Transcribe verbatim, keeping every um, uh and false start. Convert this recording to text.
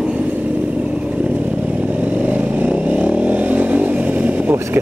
Uy, es que